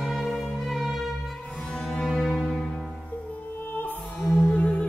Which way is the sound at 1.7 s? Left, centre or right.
Centre.